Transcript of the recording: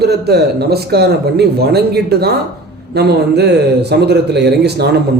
சமுத்திரத்தை நமஸ்காரம் பண்ணி வணங்கிட்டு தான் நம்ம வந்து சமுத்திரத்தில் இறங்கி ஸ்நானம் பண்ணுவோம்.